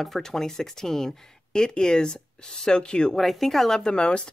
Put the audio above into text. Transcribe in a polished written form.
For 2016. It is so cute. What I think I love the most